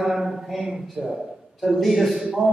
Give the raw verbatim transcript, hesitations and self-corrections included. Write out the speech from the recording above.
One who came to, to lead us home.